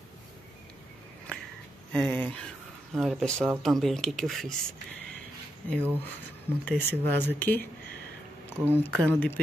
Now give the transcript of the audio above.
Olha, pessoal, também aqui que eu fiz. Eu montei esse vaso aqui com um cano de